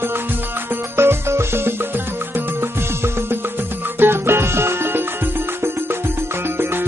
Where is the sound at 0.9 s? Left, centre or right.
Right.